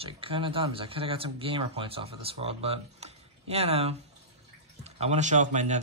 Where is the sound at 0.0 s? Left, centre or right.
Centre.